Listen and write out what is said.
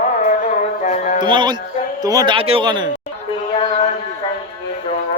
তোমার ডাকে ওখানে।